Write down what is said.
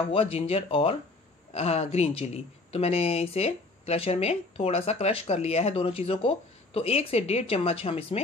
हुआ जिंजर और green chilli. तो मैंने इसे क्रशर में थोड़ा सा क्रश कर लिया है दोनों चीज़ों को। तो 1 से 1.5 चम्मच हम इसमें।